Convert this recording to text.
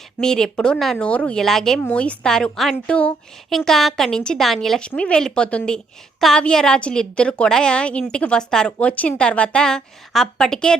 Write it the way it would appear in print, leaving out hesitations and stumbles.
మీరెప్పుడూ నా నోరు ఇలాగే మూయిస్తారు అంటూ ఇంకా అక్కడి నుంచి ధాన్యలక్ష్మి వెళ్ళిపోతుంది. కావ్యరాజులు ఇద్దరు కూడా ఇంటికి వస్తారు. వచ్చిన తర్వాత అప్పటికే